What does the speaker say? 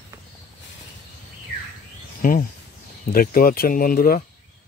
দেখতে পাচ্ছেন বন্ধুরা।